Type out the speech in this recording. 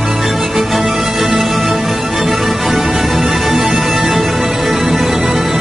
(no speech)